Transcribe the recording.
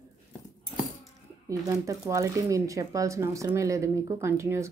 ఇవంతా క్వాలిటీ మీరు చెప్పాల్సిన అవసరమే లేదు మీకు, కంటిన్యూస్.